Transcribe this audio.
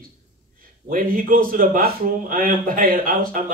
When he goes to the bathroom, I am by house. I'm